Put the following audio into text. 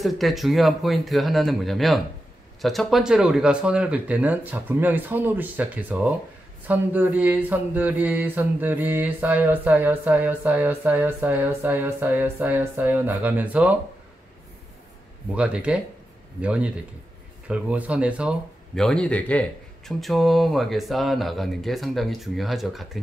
했을 때 중요한 포인트 하나는 뭐냐면, 자, 첫 번째로 우리가 선을 그을 때는, 자, 분명히 선으로 시작해서 선들이 선들이 선들이 쌓여 쌓여 쌓여 쌓여 쌓여 쌓여 쌓여 쌓여 쌓여 쌓여 나가면서 뭐가 되게? 면이 되게. 결국은 선에서 면이 되게 촘촘하게 쌓아 나가는 게 상당히 중요하죠. 같은.